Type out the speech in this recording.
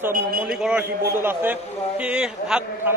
নুমলীগড়ৰ শিৱদৌল আছে, সেই ভাগ।